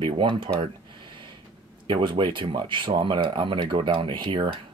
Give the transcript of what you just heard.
Be one part. It was way too much. So I'm gonna go down to here.